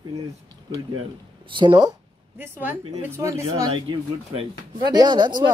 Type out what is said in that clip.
Finish good girl. Sino? This one? Which one? This one? I give good price. Brother, Yeah, that's